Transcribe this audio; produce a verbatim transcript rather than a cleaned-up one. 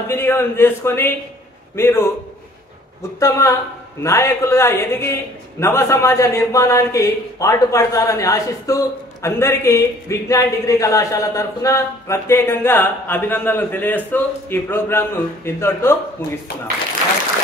సద్వినియోగం చేసుకొని మీరు ఉత్తమ నాయకులుగా ఎదిగి నవ సమాజ నిర్మాణానికి పాటుపడతారని ఆశిస్తూ అందరికీ విజ్ఞాన్ డిగ్రీ కళాశాల తరఫున ప్రత్యేకంగా అభినందనలు తెలియజేస్తూ ఈ ప్రోగ్రాంను ఇంతటితో ముగిస్తున్నాము.